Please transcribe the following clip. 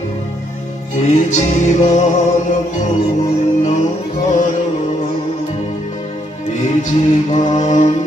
এ জীবন পূর্ণ করো, এ জীবন।